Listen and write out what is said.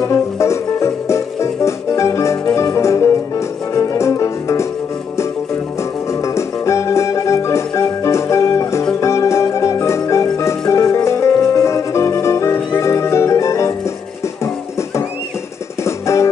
(no speech)